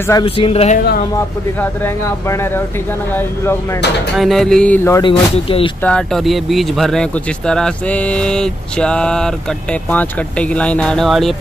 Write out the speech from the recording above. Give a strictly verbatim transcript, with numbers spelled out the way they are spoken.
ऐसा भी सीन रहेगा, हम आपको दिखाते रहेंगे, आप बने रहो, ठीक है ना गाइस ब्लॉग में। फाइनली लोडिंग हो चुकी है स्टार्ट और ये बीज भर रहे हैं कुछ इस तरह से। चार कट्टे पांच कट्टे की लाइन आने वाली है।